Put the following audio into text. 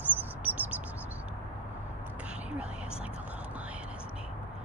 God, he really is like a little lion, isn't he?